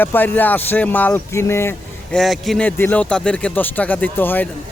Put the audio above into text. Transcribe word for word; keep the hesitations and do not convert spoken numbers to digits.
ব্যাপারীরা আসে, মাল কিনে কিনে দিলেও তাদেরকে দশ টাকা দিতে হয়।